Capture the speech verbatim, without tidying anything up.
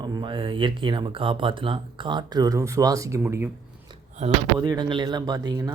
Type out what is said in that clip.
இயற்கையை நம்ம காப்பாற்றலாம். காற்று வரும், சுவாசிக்க முடியும். அதெல்லாம் பொது இடங்கள் எல்லாம் பார்த்தீங்கன்னா.